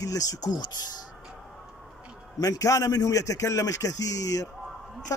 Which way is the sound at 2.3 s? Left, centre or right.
Left.